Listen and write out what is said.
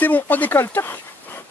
C'est bon, on décolle. Toc.